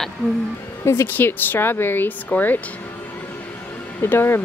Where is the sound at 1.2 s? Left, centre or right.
Left.